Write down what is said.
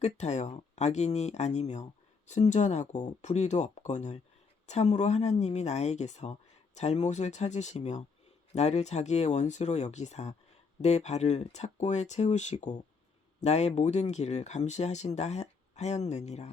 깨끗하여 악인이 아니며 순전하고 불의도 없거늘 참으로 하나님이 나에게서 잘못을 찾으시며 나를 자기의 원수로 여기사 내 발을 착고에 채우시고 나의 모든 길을 감시하신다 하였느니라.